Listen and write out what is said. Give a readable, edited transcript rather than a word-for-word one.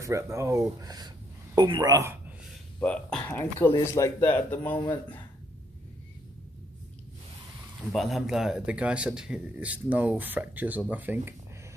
Throughout the whole Umrah. But ankle is like that at the moment. But alhamdulillah, the guy said it's no fractures or nothing.